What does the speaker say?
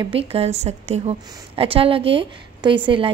भी कर सकते हो। अच्छा लगे तो इसे लाइक।